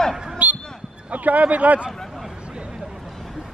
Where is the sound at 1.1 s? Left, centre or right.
Right.